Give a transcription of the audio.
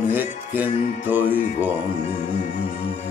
Hetken toivon.